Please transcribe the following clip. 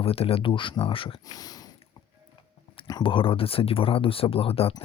Збавителя душ наших. Богородице Діво, радуйся, благодатна.